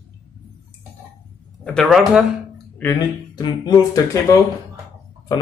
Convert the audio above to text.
At the router, you need to move the cable from